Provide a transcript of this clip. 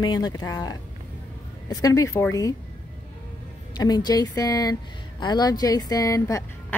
Mean, look at that. It's gonna be 40. I mean, Jason, I love Jason, but I